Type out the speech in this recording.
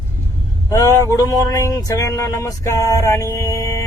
Good morning सगळ्यांना, नमस्कार. आणि